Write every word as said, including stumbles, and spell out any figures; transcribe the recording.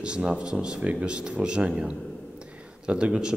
Znawcą swojego stworzenia. Dlatego trzeba